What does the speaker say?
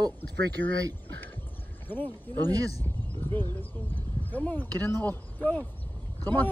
Oh, it's breaking right. Come on. Oh, he is. Let's go, let's go. Come on. Get in the hole. Go. Come on.